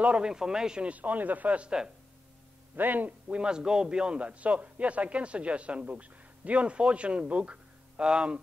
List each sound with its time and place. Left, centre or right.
0.0 s a man's voice: centre
2.7 s a man's voice: right